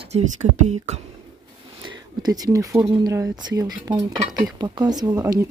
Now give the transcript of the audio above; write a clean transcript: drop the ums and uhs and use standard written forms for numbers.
9 копеек. Вот эти мне формы нравятся. Я уже, по-моему, как-то их показывала. Они